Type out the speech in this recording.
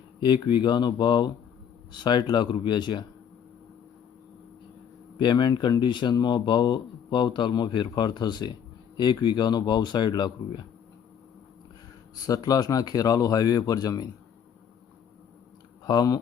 એક વીઘાનો ભાવ 60 લાખ રૂપિયા છે. પેમેન્ટ કન્ડિશનમાં ભાવતાલમાં ફેરફાર થશે. એક વીઘાનો ભાવ 60 લાખ રૂપિયા. સતલાસણા ખેરાલુ હાઈવે પર જમીન. ફાર્મ.